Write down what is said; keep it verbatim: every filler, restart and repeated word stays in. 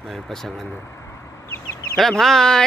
Mayroon pa siyang ano. Kalam, hi!